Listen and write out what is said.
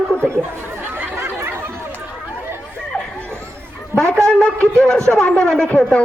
कुठे गेला? बायकांना किती वर्ष भांडे भांडे खेळतो?